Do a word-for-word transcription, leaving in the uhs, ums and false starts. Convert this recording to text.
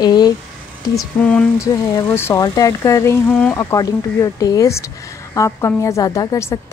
एक टीस्पून जो है वो सॉल्ट ऐड कर रही हूँ, according to your test, आप कम या ज़्यादा कर सकते।